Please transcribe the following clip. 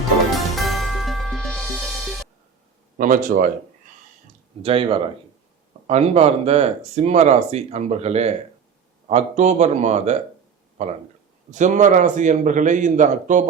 நமச்சிவாயம். ஜெய் வராகி. அன்பார்ந்த சிம்ம ராசி அன்பர்களே, அக்டோபர் மாத பலன்கள். சிம்ம ராசி அன்பர்களே, இந்த அக்டோபர்